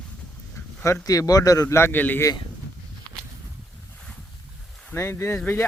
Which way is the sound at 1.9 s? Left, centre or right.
Left.